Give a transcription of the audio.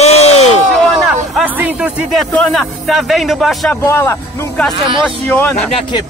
Funciona, assim tu se detona, tá vendo, baixa a bola, nunca se emociona. Na minha quebrada.